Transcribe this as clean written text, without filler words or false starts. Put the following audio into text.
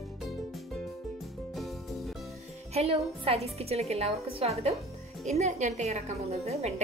Hello, Saji's കിച്ചണിലേക്ക് എല്ലാവർക്കും സ്വാഗതം. ഇന്ന് ഞാൻ തയ്യാറാക്കാൻ പോകുന്നത്.